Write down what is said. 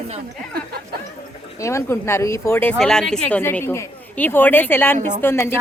ఏమనుకుంటున్నారు? ఈ 4 డేస్ ఎలా అనిపిస్తుంది మీకు? ఈ 4 డేస్ ఎలా అనిపిస్తుందండి?